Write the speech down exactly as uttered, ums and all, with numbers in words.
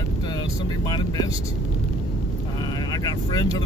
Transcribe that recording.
Uh, somebody might have missed. Uh, I got friends that